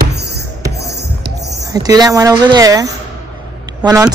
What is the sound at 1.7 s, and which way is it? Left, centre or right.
Speech, centre.